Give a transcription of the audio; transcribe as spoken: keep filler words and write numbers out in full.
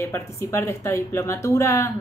Participar de esta diplomatura.